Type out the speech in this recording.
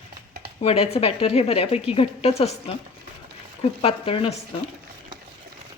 वड्याचं बॅटर हे बऱ्यापैकी घट्टच असतं, खूप पातळ नसतं.